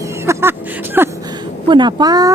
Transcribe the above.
เปิ้นน่ะ ป๊า